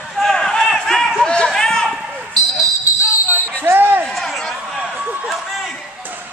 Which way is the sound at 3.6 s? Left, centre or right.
Right.